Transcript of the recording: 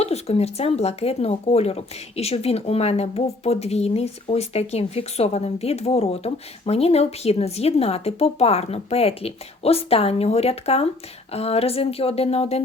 З комірцем блакитного кольору. І щоб він у мене був подвійний з ось таким фіксованим відворотом, мені необхідно з'єднати попарно петлі останнього рядка резинки 1 на 1.